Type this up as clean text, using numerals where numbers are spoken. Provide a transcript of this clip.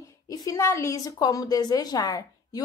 E finalize como desejar.